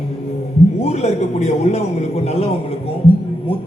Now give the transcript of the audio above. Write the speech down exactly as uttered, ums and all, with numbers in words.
ஊர்ல இருக்கக்கூடிய உள்ளவங்களுக்கும் நல்லவங்களுக்கும்.